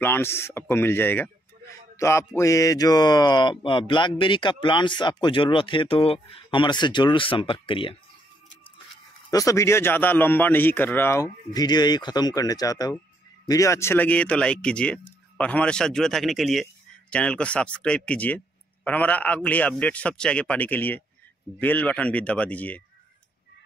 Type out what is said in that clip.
Plants आपको मिल जाएगा। तो आपको ये जो ब्लैकबेरी का प्लांट्स आपको ज़रूरत है तो हमारे से ज़रूर संपर्क करिए। दोस्तों वीडियो ज़्यादा लंबा नहीं कर रहा हूँ, वीडियो यही ख़त्म करना चाहता हूँ। वीडियो अच्छे लगे तो लाइक कीजिए और हमारे साथ जुड़े रहने के लिए चैनल को सब्सक्राइब कीजिए और हमारा अगली अपडेट सबसे आगे पाने के लिए बेल बटन भी दबा दीजिए।